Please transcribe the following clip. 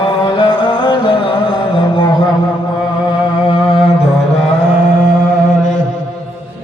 Maulana Muhammad.